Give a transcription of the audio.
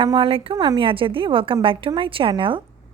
আসসালামু আলাইকুম, আমি Azadi. Welcome back to my channel.